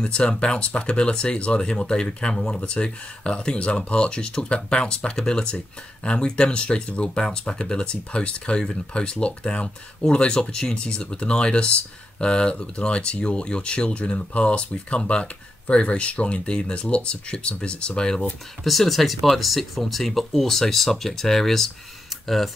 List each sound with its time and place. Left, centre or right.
0.0 s speech: left
18.6 s speech: centre